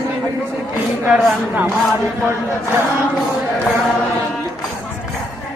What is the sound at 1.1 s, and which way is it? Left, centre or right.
Speech, right.